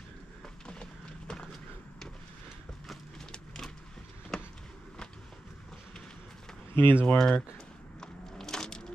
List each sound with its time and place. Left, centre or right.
0.7 s a sound: centre
6.7 s speech: left
7.2 s speech: centre
8.0 s crushing: centre